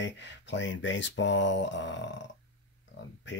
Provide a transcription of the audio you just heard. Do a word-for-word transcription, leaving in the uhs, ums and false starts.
playing baseball, uh,